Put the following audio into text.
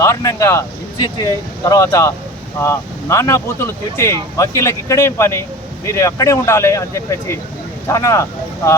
దారుణంగా హింసించి తర్వాత నానా బూతులు తిట్టి వకీళ్ళకి ఇక్కడేం పని, మీరు అక్కడే ఉండాలి అని చెప్పేసి చాలా.